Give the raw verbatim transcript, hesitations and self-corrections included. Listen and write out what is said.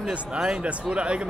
Nein, das wurde allgemein.